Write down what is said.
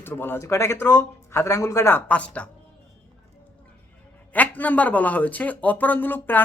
বলা হয়েছে। কয়টা ক্ষেত্র? হাতের আঙ্গুল কয়টা? পাঁচটা। এক নাম্বার বলা হয়েছে অপরাধমূলক।